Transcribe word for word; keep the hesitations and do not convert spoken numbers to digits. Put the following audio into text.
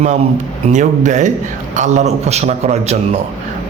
ইমাম নিয়োগ দেয় আল্লাহর উপাসনা করার জন্য।